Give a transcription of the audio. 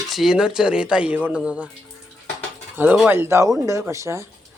ചീന്നൊരു ചെറിയ തൈ കൊണ്ടുവന്നതാണ്. അത് വലുതാവുന്നുണ്ട്, പക്ഷേ.